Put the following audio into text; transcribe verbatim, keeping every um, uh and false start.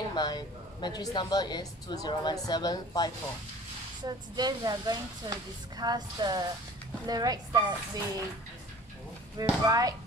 My matrix number is two zero one seven five four. So today we are going to discuss the lyrics that we we write.